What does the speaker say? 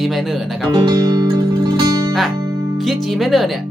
Minor นะครับผม อ่ะคีย์ G minor เนี่ย